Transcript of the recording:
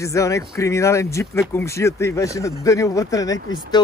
Взел някакъв криминален джип на комшията и беше надънил вътре някакви стълби.